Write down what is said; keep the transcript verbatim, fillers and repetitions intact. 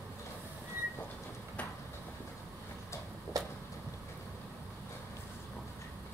(no speech)